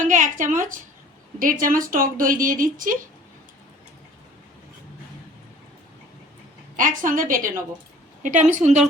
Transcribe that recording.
সঙ্গে 1 চামচ 1.5 চামচ টক দই দিয়ে দিচ্ছি। একসঙ্গে বেটে নেবো। এটা আমি সুন্দর।